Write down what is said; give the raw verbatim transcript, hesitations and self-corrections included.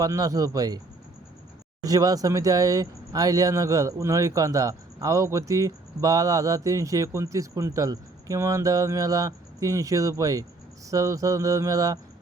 पन्नास रुपये. पुढची बाजार समिती आहे अहिल्यानगर. उन्हाळी कांदा आवक होती बारा हजार तीनशे एकोणतीस क्विंटल. किमान दर मिळाला तीनशे रुपये. सर्वसाधारण दर मिळाला.